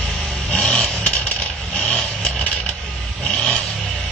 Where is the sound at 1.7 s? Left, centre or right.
Left.